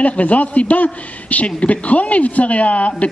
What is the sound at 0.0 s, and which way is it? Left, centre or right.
A man's voice, left.